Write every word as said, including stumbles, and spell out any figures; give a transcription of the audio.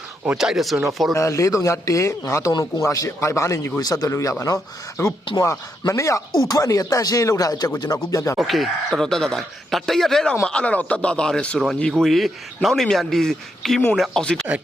ဟိုကြိုက်တယ်ဆိုရင်တော့ follow လေးသုံးတစ်ငါးသုံးလုံးကိုးငါးရှစ် Viber နဲ့ညီကိုဆက်သွယ်လို့ရပါနော်အခုဟိုမနေ့ကဥထွက်နေတဲ့တန်ရှင်းလုပ်ထားတဲ့ချက်ကိုကျွန်တော်အခုပြန်ပြန် Okay တော်တော်တက်တက်သွားဒါတရက်တည်းတောင်မှအဲ့လောက်တော့တက်သွားသွားတယ်ဆိုတော့ညီကိုကြီးနောက်နေမြန်ဒီကီမိုနဲ့အောက်ဆီ။